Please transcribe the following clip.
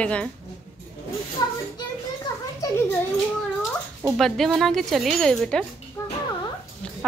गए। वो बर्थडे मना के चले गए बेटा। कहाँ?